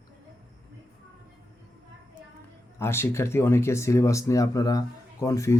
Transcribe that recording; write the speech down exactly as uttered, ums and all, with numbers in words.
আর শিক্ষার্থী, অনেকে সিলেবাস নিয়ে আপনারা কনফিউজ।